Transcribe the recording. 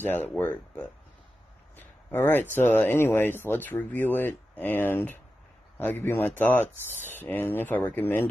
Out at work, but alright, so anyways, let's review it, and I'll give you my thoughts, and if I recommend.